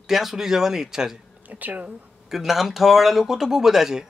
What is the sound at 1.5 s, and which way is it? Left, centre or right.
Speech, right.